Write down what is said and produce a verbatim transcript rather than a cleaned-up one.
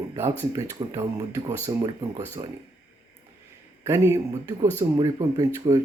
డాగ్స్ని పెంచుకుంటాం ముద్దు కోసం, మురిపం కోసం అని. కానీ ముద్దు కోసం మురిపం పెంచుకో.